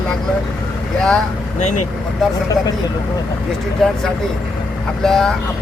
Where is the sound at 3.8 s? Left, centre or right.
Centre.